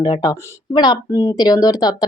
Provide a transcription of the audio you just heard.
കേട്ടോ. ഇവിടെ തിരുവനന്തപുരത്ത് അത്ര.